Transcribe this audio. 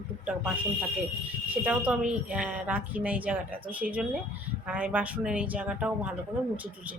টুকটাক বাসন থাকে, সেটাও তো আমি রাখি না এই জায়গাটা, তো সেই জন্যে বাসনের এই জায়গাটাও ভালো করে মুছে টুছে।